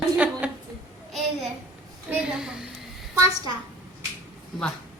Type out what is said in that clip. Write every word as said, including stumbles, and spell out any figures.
এই যে, এই দেখো, পাঁচটা। বাহ।